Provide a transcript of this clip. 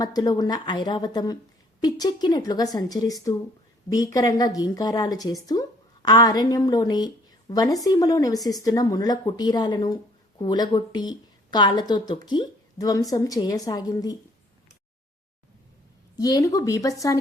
మత్తులో ఉన్న ఐరావతం పిచ్చెక్కినట్లుగా సంచరిస్తూ భీకరంగా గీంకారాలు చేస్తూ ఆ అరణ్యంలోనే వనసీమలో నివసిస్తున్న మునుల కుటీరాలను కూలగొట్టి కాళ్లతో తొక్కి ధ్వంసం చేయసాగింది. ఏనుగు బీభత్సానికి.